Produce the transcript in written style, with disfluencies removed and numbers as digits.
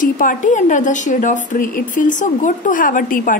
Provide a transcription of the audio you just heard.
Tea party under the shade of tree. It feels so good to have a tea party.